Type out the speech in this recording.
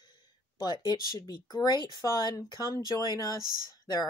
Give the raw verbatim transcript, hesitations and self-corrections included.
But it should be great fun. Come join us. There are